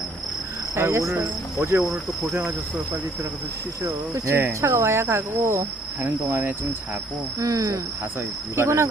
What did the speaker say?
잘 아, 오늘 됐어요. 어제 오늘 또 고생하셨어요. 빨리 들어가서 쉬셔. 그치. 네. 차가 와야 가고. 가는 동안에 좀 자고 이제 가서 육아를 피곤한.